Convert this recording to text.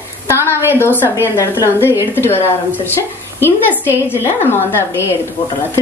தானாவே தோசை அப்படியே அந்த இடத்துல வந்து எடுத்துட்டு வர ஆரம்பிச்சிருச்சு. இந்த ஸ்டேஜ்ல நம்ம வந்து அப்படியே எடுத்து போட்டுடலாம்.